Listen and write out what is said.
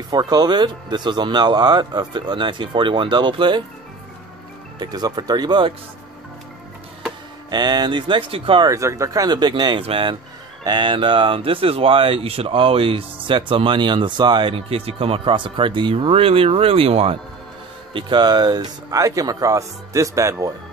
Before COVID, this was a Mel Ott, a 1941 Doubleplay. Picked this up for 30 bucks. And these next two cards, they're kind of big names, man. And this is why you should always set some money on the side in case you come across a card that you really, really want. Because I came across this bad boy.